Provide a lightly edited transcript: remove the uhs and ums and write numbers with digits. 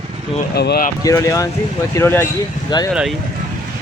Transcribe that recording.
તો હવે આપ ચીરો લેવાનું છે, હવે ચીરો લેવા જઈએ. ગાડી વાળા.